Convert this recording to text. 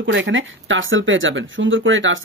করে এখানে টার্সেল পেয়ে যাবেন, সুন্দর করে টার্সেল।